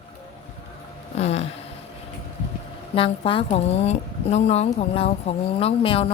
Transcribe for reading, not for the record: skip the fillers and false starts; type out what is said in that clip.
นางฟ้าของน้องๆของเราของน้องแมว